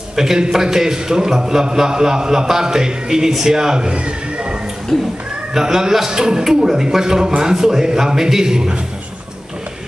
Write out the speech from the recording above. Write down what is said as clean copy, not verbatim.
Perché il pretesto, la parte iniziale, la struttura di questo romanzo è la medesima.